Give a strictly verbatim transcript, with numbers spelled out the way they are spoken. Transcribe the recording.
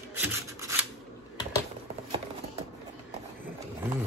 Mm.